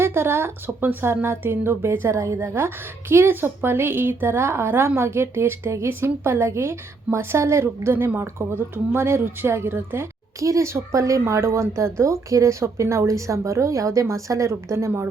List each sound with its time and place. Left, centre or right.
0.0 s a woman's voice: right